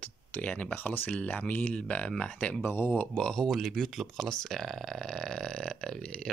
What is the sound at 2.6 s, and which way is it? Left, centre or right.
Speech, left.